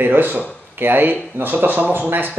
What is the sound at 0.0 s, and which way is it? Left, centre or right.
Speech, right.